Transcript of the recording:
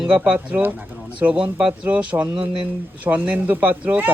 গঙ্গা পাত্র, শ্রবণ পাত্র, স্বর্ণেন্দু পাত্র।